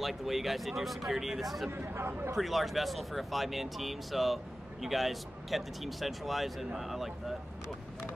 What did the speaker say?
Like the way you guys did your security. This is a pretty large vessel for a five-man team, so you guys kept the team centralized, and I like that.